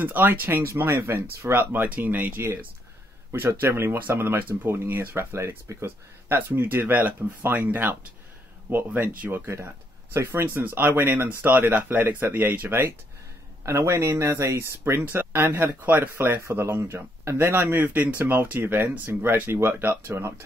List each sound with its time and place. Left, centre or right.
0.0 s speech: right